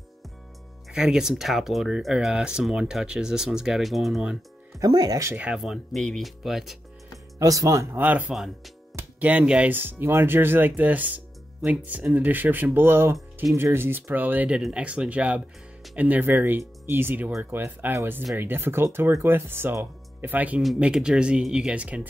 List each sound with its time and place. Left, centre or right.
0.9 s speech: centre
4.7 s speech: right
5.3 s speech: centre
5.6 s speech: centre
7.3 s speech: right
7.9 s speech: centre
8.3 s speech: centre
9.2 s speech: centre
9.7 s speech: right
20.8 s speech: centre